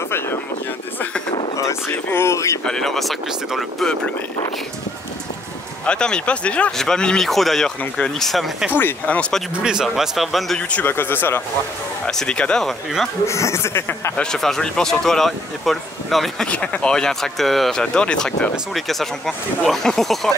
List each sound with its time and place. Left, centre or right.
1.6 s speech: left
2.6 s speech: centre
5.9 s speech: centre
8.7 s speech: left
9.6 s speech: centre
10.7 s speech: left
12.1 s speech: centre
12.6 s speech: centre
13.3 s speech: left
14.1 s speech: centre
16.4 s speech: centre